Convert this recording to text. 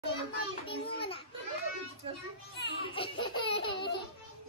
Muna.